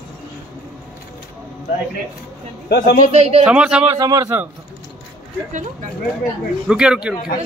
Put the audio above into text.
समोर समोर समोर समोर. रुकिए रुकिए रुकिए.